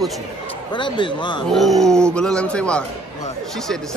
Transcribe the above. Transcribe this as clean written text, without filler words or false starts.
With you. Bro, that bitch lying, bro. Oh, but look, let me tell you why. Why? She said the